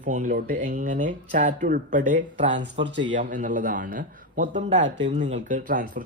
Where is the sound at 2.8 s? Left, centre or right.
Right.